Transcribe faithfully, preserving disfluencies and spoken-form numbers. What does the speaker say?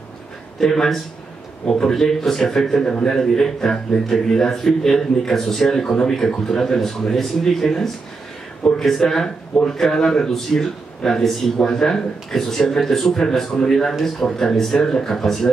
Temas o proyectos que afecten de manera directa la integridad étnica, social, económica y cultural de las comunidades indígenas, porque está volcada a reducir la desigualdad que socialmente sufren las comunidades, fortalecer la capacidad.